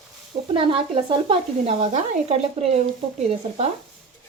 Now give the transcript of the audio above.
ಉಪ್ಪು ನಾನು ಹಾಕಿಲ್ಲ, ಸ್ವಲ್ಪ ಹಾಕಿದ್ದೀನಿ ಅವಾಗ. ಈ ಕಡಲೆಪುರಿ ಉಪ್ಪು ಉಪ್ಪು ಇದೆ ಸ್ವಲ್ಪ.